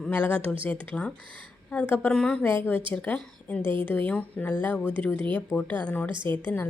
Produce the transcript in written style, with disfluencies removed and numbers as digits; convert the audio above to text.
மிளகாத்தூள் சேர்த்துக்கலாம். அதுக்கப்புறமா வேக வச்சுருக்க இந்த இதுவையும் நல்லா உதிரி உதிரியாக போட்டு அதனோடு சேர்த்து நல்லா.